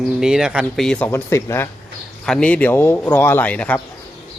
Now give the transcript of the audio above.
นี้นะคันปี 2010 นะ คันนี้เดี๋ยวรออะไหล่นะครับ